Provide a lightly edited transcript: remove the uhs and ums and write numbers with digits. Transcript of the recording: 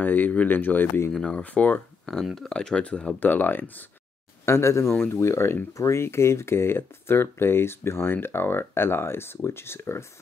I really enjoy being in R4, and I try to help the Alliance. And at the moment we are in pre-KVK at third place behind our allies, which is Earth.